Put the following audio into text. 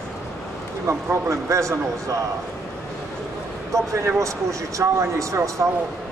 Imam problem vezano za topljenje voska, užičavanje i sve ostalo.